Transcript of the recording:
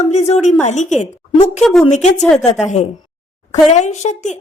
जमली जोडी मालिकेत मुख्य भूमिकेत झळकत आहे. खऱ्या आयुष्यात ती.